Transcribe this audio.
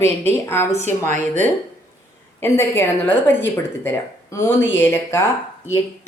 വേണ്ടി ആവശ്യമായത് എന്തൊക്കെയാണെന്നുള്ളത് പരിചയപ്പെടുത്തി തരാം. 3 ഏലക്ക, 8